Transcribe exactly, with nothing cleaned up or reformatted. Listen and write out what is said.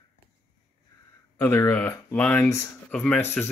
Other uh, lines of Masters.